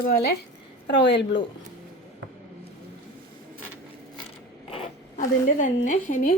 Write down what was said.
അതുപോലെ royal blue, അതിന്റെ തന്നെ ഇനി.